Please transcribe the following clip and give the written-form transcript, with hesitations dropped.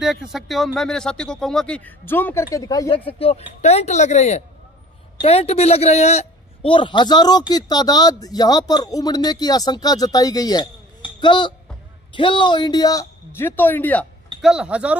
देख सकते हो, मैं मेरे साथी को कहूंगा कि जूम करके दिखाइए, देख सकते हो टेंट लग रहे हैं, टेंट भी लग रहे हैं और हजारों की तादाद यहां पर उमड़ने की आशंका जताई गई है। कल खेलो इंडिया जीतो इंडिया, कल हजारों।